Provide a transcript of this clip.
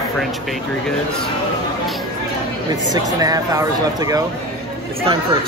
French bakery goods. With 6.5 hours left to go, it's time for a